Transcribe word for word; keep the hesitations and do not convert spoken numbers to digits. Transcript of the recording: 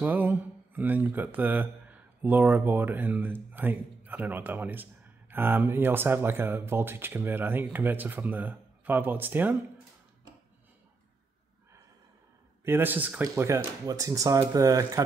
Well, and then you've got the LoRa board and the, I think, I don't know what that one is. Um, you also have like a voltage converter. I think it converts it from the five volts down. But yeah, let's just a quick look at what's inside the